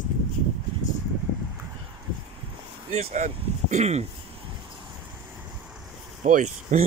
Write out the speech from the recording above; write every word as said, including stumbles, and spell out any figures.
Isän. Pois.